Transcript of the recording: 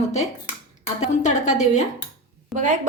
होते. आता आपण तडका देऊया. बघा, एक.